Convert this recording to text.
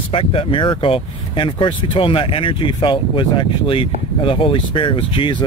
Expect that miracle. And of course we told him that energy he felt was actually the Holy Spirit, was Jesus.